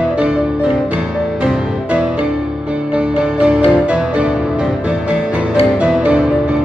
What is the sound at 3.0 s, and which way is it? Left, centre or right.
Music, right.